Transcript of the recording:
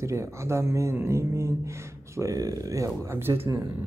Адаммен, немен, солай, иә, обязательно.